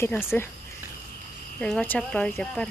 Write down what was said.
Cái nó xứ. Rồi có chấp rồi cho bạn.